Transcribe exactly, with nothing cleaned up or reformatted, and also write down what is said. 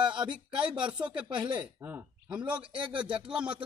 अभी कई वर्षों के पहले हाँ। हम लोग एक जटला मतलब।